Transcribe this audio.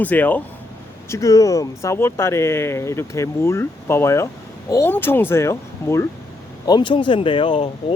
보세요. 지금 4월 달에 이렇게 물 봐봐요. 엄청 세요. 물 엄청 센데요.